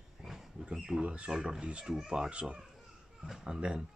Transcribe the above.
We can solder these two parts off, and then